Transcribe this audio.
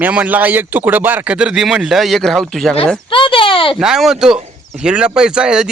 मी म्हणलं का एक तुकडं बारकं तर दे म्हणलं, एक राहू तुझ्याकडं. नसतं देत. नाही म्हणतो, हिरीला पैसा आहे.